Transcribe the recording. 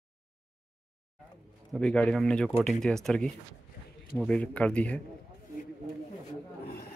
अभी गाड़ी में हमने जो कोटिंग थी अस्तर की वो भी कर दी है।